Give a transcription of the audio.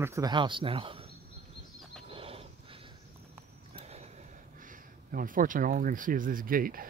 Up to the house now. Now, unfortunately, all we're going to see is this gate.